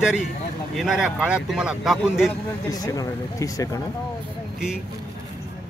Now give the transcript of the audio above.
येणाऱ्या काळात तुम्हाला दाखवून देईल 30 सेकंड राहिले, 30 सेकंड. की.